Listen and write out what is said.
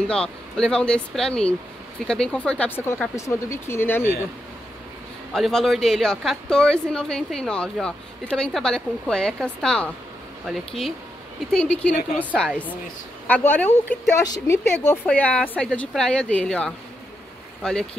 Ó, vou levar um desse pra mim. Fica bem confortável pra você colocar por cima do biquíni, né, amigo? É. Olha o valor dele, ó, R$14,99, ó. Ele também trabalha com cuecas, tá, ó. Olha aqui. E tem biquíni plus size. Agora, o que me pegou foi a saída de praia dele, ó. Olha aqui.